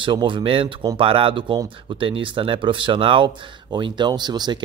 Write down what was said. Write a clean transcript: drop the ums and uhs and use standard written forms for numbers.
Seu movimento comparado com o tenista, né, profissional, ou então se você quer